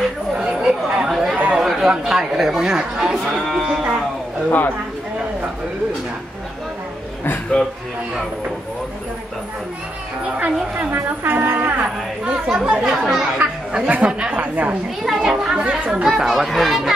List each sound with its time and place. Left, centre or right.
0.4 s chatter: centre
1.6 s speech: centre
4.5 s speech: left
10.8 s speech: right
12.3 s speech: centre
13.4 s speech: right
15.1 s speech: centre
16.1 s speech: centre